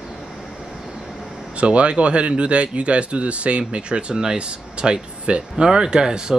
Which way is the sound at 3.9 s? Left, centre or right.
Right.